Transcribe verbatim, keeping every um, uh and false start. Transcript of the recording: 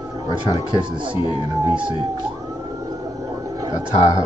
We're trying to catch the C eight in a V six. A Tahoe.